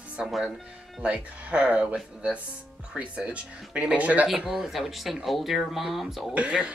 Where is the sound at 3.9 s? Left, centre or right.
Right.